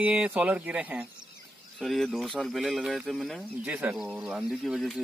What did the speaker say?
ये सोलर गिरे हैं? सर ये 2 साल पहले लगाए थे मैंने। जी सर। और आंधी की वजह से।